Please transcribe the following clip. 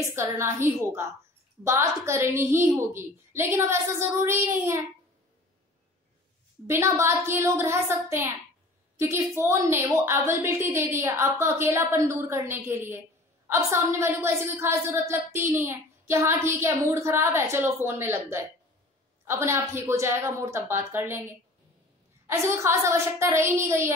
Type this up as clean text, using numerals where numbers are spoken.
करना ही होगा, बात करनी ही होगी। लेकिन अब ऐसा जरूरी ही नहीं है, बिना बात किए लोग रह सकते हैं, क्योंकि फोन ने वो अवेलेबिलिटी दे दी है आपका अकेलापन दूर करने के लिए। अब सामने वाले को ऐसी कोई खास जरूरत लगती ही नहीं है कि हाँ ठीक है मूड खराब है, चलो फोन में लग गए, अपने आप ठीक हो जाएगा मूड, तब बात कर लेंगे। ऐसी कोई खास आवश्यकता रही नहीं गई है।